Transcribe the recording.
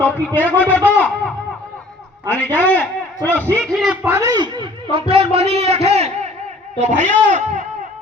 ટોપી પહેરે કોઈ બેટો. અને જ્યારે પેલો શીખીને પાઘડી કમ્પ્લેટ બાંધેલી રાખે તો ભાઈઓ.